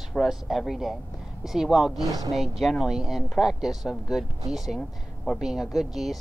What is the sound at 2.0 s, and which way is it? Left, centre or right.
Speech, right.